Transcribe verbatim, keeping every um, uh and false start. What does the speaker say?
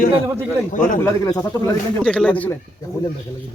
খুলা দেখলেন, চাচা তো খুলা দেখলেন। দেখলেন।